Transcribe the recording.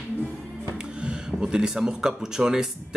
Utilizamos capuchones.